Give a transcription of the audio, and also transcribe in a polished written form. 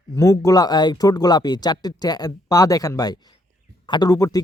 মুখ গোলাপ, ঠোঁট গোলাপি, চারটে পা দেখান ভাই, হাঁটুর উপর থেকে।